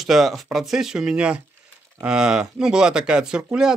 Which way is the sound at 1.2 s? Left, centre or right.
Right.